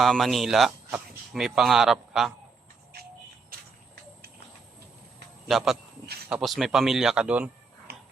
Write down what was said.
Manila at may pangarap ka. Dapat tapos may pamilya ka doon.